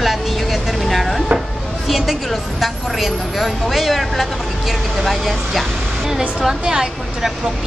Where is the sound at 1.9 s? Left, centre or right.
Centre.